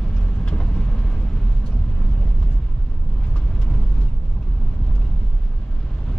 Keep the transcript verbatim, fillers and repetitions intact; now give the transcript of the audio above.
(no speech)